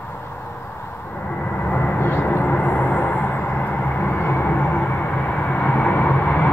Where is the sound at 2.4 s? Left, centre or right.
Left.